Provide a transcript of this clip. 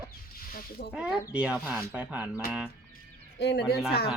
56 แป๊บเดียวผ่านไปผ่านมา เองน่ะเดือน 3 วันเวลาผ่